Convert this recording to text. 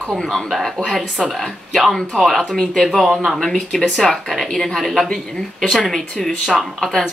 Välkomnande och hälsade. Jag antar att de inte är vana med mycket besökare i den här lilla byn. Jag känner mig tursam att ens.